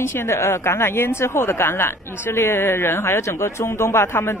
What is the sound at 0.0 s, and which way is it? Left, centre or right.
A woman's voice, left.